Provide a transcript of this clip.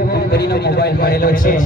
કંપનીનો મોબાઈલ મળેલો છે.